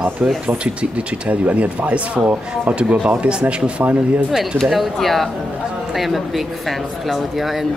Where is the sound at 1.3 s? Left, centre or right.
Right.